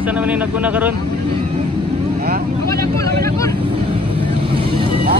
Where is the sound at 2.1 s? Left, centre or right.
Right.